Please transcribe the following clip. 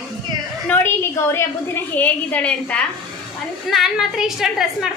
ನೋಡಿ ಇಲ್ಲಿ ಗೌರಿ ಹಬ್ಬದ ದಿನ ಹೇಗಿದ್ದಾಳೆ ಅಂತ. ನಾನು ಮಾತ್ರ ಇಷ್ಟೊಂದು ಡ್ರೆಸ್.